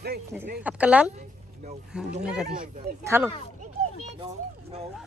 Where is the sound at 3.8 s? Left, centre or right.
Right.